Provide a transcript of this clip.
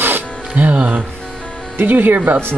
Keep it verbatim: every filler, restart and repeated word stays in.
Did you hear about